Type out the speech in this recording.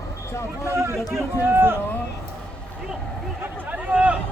자, 파울입니다. 두 번째 해주세요.